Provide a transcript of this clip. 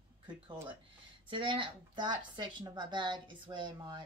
Could call it. So then that section of my bag is where my